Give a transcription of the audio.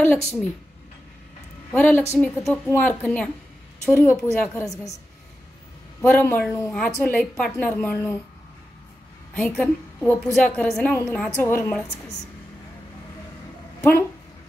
वरलक्ष्मी, वरलक्ष्मी कतो कुंवार कन्या, छोरी वो पूजा करच कस। वर मळणू, आचो लाईफ पार्टनर मळणू, हैकन वो पूजा करच ना, उंदुन आचो वर मळच कस। पण।